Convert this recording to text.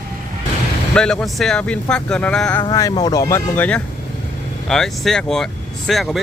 Đây là con xe VinFast Klara A2 màu đỏ mận mọi người nhé. Đấy, xe của bên.